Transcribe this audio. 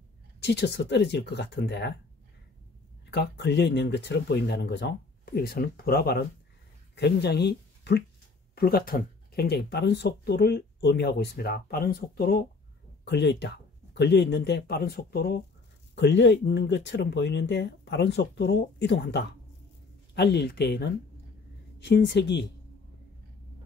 지쳐서 떨어질 것 같은데, 그러니까 걸려 있는 것처럼 보인다는 거죠. 여기서는 불화발은 굉장히 불같은 굉장히 빠른 속도를 의미하고 있습니다. 빠른 속도로 걸려 있다. 걸려 있는데 빠른 속도로 걸려 있는 것처럼 보이는데 빠른 속도로 이동한다. 알릴 때에는 흰색이.